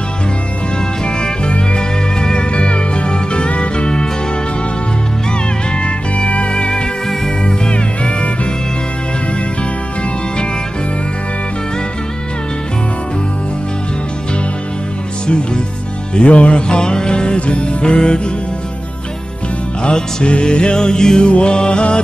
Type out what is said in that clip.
With your heart and burden, I'll tell you what.